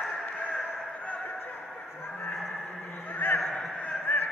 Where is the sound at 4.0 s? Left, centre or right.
Left.